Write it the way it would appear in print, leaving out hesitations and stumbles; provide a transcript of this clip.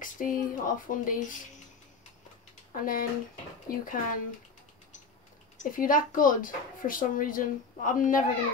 60 off one of these, and then you can, if you're that good for some reason, I'm never going to.